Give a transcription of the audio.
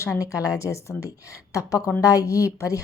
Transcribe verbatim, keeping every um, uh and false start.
కలగజేస్తుంది. తప్పకుండా ఈ పరిహారం.